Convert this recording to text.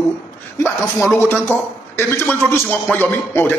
Nígbà tán fún wọn lówó tán kọ́, èmi tí mo introduce wọn, wọn yọ mí, wọn ò jẹ́.